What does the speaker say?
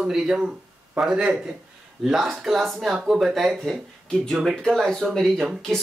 Isomerism पढ़ रहे थे। लास्ट क्लास में आपको बताए थे कि ज्योमेट्रिकल आइसोमेरिज्म किस